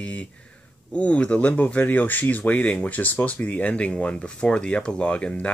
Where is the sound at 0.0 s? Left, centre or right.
Left.